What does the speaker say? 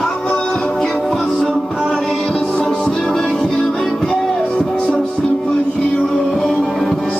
I'm looking for somebody with some superhuman gifts, some superhero.